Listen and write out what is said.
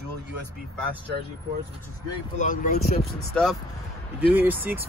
Dual USB fast charging ports, which is great for long road trips and stuff. You do get your six